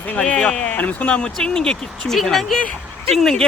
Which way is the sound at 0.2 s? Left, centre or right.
Centre.